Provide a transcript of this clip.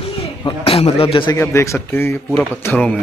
मतलब जैसे कि आप देख सकते हैं ये पूरा पत्थरों में।